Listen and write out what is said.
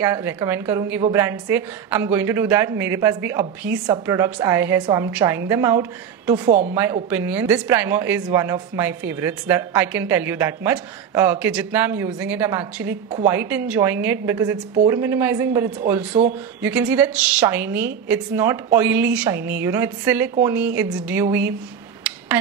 क्या recommend करूँगी वो brand से। I am going to do that. मेरे पास भी अभी सब products आए हैं, so I am trying them out to form my opinion. This primer is one of my favorites, that I can tell you that much. कि जितना I'm using it, I'm actually quite enjoying it because it's pore minimizing, but it's also, you can see that shiny. It's not oily shiny, it's silicone-y, it's dewy.